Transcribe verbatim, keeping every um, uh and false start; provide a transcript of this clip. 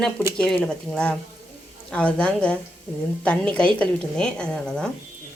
பிடிக்கவே இல்லை பார்த்தீங்களா? அவள் தாங்க. இது வந்து தண்ணி கை கழுவிட்டு இருந்தேன், அதனால தான்.